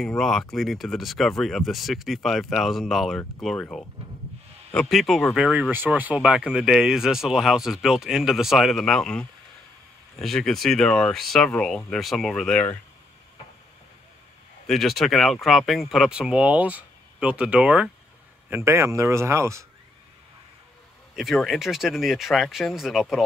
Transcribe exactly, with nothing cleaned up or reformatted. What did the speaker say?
Rock leading to the discovery of the sixty-five thousand dollar glory hole. So people were very resourceful back in the days. This little house is built into the side of the mountain. As you can see, there are several. There's some over there. They just took an outcropping, put up some walls, built the door, and bam, there was a house. If you're interested in the attractions, then I'll put all